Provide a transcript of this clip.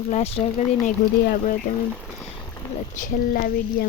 Plaster કરી નાખ્યું હતું આપણે. તમે છેલ્લા વિડીયો.